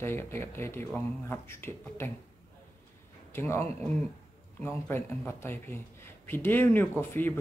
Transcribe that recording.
Katai katai, te u ong hap shu thied pateng. Te nga ong peit ngan batai phi. Phi die une u coffee ba